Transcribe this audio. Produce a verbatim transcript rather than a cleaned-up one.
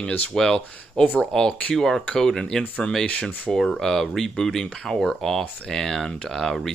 As well. Overall Q R code and information for uh, rebooting, power off, and uh,